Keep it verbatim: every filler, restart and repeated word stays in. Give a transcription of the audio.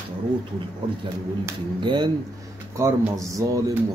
التاروت والأوريكل والفنجان، كارما الظالم.